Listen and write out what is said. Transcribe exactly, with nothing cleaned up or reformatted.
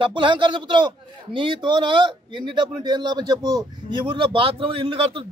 డబ్బులు అహంకారం చెప్తున్నావు, నీతోన ఎన్ని డబ్బులు ఉంటే ఏం లాభం చెప్పు. ఈ ఊర్లో బాత్రూమ్లు ఇల్లు కడుతూ.